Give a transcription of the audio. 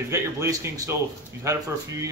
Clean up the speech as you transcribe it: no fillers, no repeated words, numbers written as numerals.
You've got your Blaze King stove. You've had it for a few years.